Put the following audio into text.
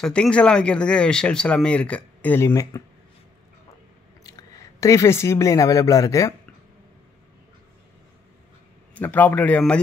So things எல்லாம் வைக்கிறதுக்கு shelves எல்லாமே இருக்குது. இதுலேயுமே 3 face EB line அவைலபிளாக இருக்குது. இந்த ப்ராப்பர்ட்டியுடைய மதிப்பு.